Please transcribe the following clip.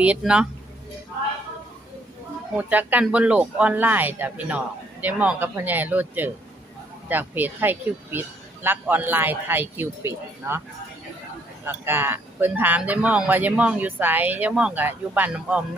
ปิดเนาะ รู้จักกันบนโลกออนไลน์จ้ะพี่น้อง ยายมองกับพ่อใหญ่โรเจอร์ จากเพจไทยคิวปิด รักออนไลน์ไทยคิวปิดเนาะ แล้วก็เพิ่นถามยายมองว่ายายมองอยู่ไส ยายมองก็อยู่บ้านน้ำอ้อม